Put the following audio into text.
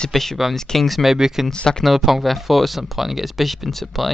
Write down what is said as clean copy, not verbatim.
The bishop around his king, so maybe we can stack another pawn with f4 at some point and get his bishop into play.